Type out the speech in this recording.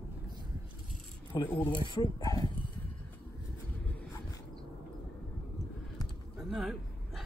Pull it all the way through. And now